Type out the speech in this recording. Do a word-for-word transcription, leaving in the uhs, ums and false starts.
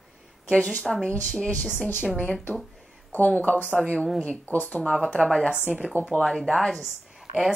Que é justamente este sentimento, como o Carl Gustav Jung costumava trabalhar sempre com polaridades, é.